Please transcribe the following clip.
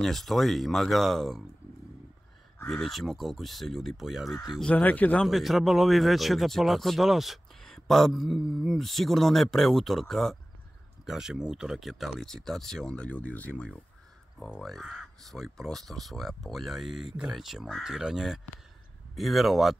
Stoji, ima ga, vidjet ćemo koliko će se ljudi pojaviti. Za neki dan bi trebalo ovi veće da polako dolaze. Pa, sigurno ne pre utorka. Kažem, utorak je ta licitacija, onda ljudi uzimaju svoj prostor, svoja polja i kreće montiranje. I verovatno